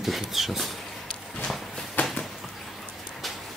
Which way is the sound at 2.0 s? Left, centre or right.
Left.